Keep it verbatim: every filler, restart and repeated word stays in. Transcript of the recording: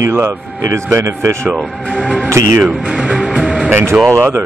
You love, it is beneficial to you and to all others.